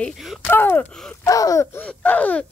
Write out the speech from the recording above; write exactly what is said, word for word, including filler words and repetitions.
Oh, oh, oh.